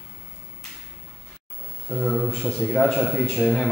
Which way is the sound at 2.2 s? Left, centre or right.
Centre.